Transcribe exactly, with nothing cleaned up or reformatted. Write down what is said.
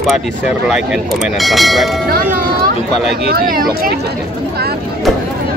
Lupa di share, like, and comment, and subscribe. Jumpa lagi di vlog berikutnya.